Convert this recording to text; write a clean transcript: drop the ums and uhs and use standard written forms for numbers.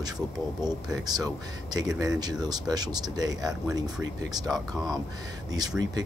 Football Bowl picks. So take advantage of those specials today at winningfreepicks.com. These free picks